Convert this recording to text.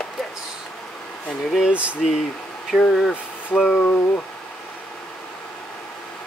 Yes. And it is the Purflo.